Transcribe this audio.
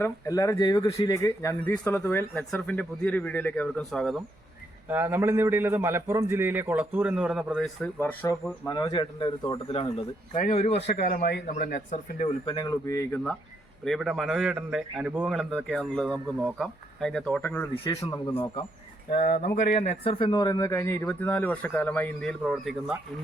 എല്ലാവരും ജൈവ കൃഷിയിലേക്ക് ഞാൻ നിതീഷ് തൊളത്തുവയൽ നെറ്റ്സർഫിന്റെ പുതിയൊരു വീഡിയോയിലേക്ക് ഏവർക്കും സ്വാഗതം. നമ്മളിന്ന് ഇവിടെ ഉള്ളത് മലപ്പുറം ജില്ലയിലെ കൊളത്തൂർ എന്ന് പറയുന്ന പ്രദേശത്ത് വർക്ക്ഷോപ്പ് മനോജ് ഏട്ടന്റെ ഒരു തോട്ടത്തിലാണുള്ളത്. കഴിഞ്ഞ ഒരു വർഷക്കാലമായി നമ്മുടെ നെറ്റ്സർഫിന്റെ ഉൽപ്പന്നങ്ങൾ ഉപയോഗിക്കുന്ന പ്രിയപ്പെട്ട മനോജ് ഏട്ടന്റെ അനുഭവങ്ങൾ എന്തൊക്കെയാണെന്നുള്ളത് നമുക്ക് നോക്കാം. അതിന്റെ തോട്ടങ്ങളുടെ വിശേഷം നമുക്ക് നോക്കാം. നമുക്കറിയാം, നെറ്റ്സർഫ് എന്ന് പറയുന്നത് കഴിഞ്ഞ 24 വർഷക്കാലമായി ഇന്ത്യയിൽ പ്രവർത്തിക്കുന്ന